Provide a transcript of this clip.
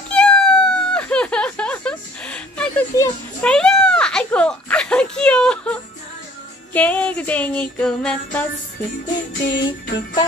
귀여워. 아이고 귀여워. 달려. 아이고, 아, 귀여워. 개구쟁이 꼬마 버스.